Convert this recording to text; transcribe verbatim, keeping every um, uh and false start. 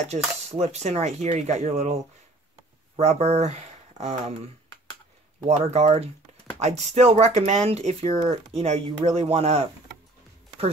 That just slips in right here. You got your little rubber um, WaterGuard. I'd still recommend, if you're, you know, you really want to